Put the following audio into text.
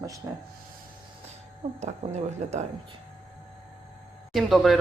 Смачне. От так вони виглядають. Всім добрий.